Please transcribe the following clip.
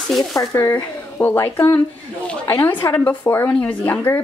See if Parker will like them. I know he's had them before when he was younger,